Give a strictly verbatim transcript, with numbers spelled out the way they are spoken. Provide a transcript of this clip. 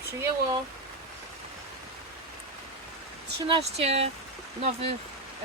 Przyjęło trzynaście nowych.